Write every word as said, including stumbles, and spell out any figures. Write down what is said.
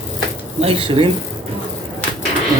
Nice shrimp.